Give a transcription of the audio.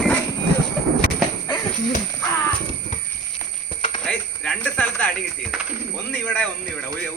രണ്ട് സ്ഥലത്ത് അടി കിട്ടിയത്, ഒന്ന് ഇവിടെ, ഒന്ന് ഇവിടെ.